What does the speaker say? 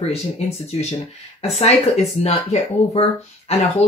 Institution. A cycle is not yet over, and a whole